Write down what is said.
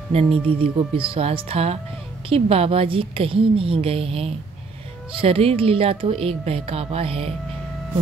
नन्ही दीदी को विश्वास था कि बाबा जी कहीं नहीं गए हैं, शरीर लीला तो एक बहकावा है।